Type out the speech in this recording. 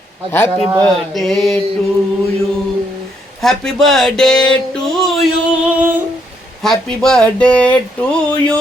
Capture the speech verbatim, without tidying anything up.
Happy birthday to you, happy birthday to you, happy birthday to you.